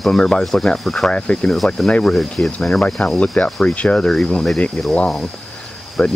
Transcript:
Everybody was looking out for traffic, and it was like the neighborhood kids, man. Everybody kind of looked out for each other, even when they didn't get along. But,